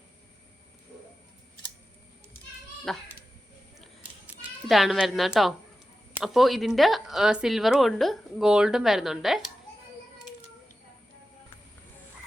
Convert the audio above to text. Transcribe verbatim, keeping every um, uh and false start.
ദാ, ഇതാണ് വരുന്നത് കേട്ടോ. അപ്പോൾ ഇതിന്റെ സിൽവറും ഉണ്ട്, ഗോൾഡും വരുന്നുണ്ട്.